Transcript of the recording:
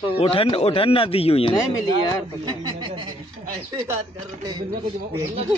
उठन ना दी हुई। नहीं मिली यार। ऐसी बात कर रहे हैं।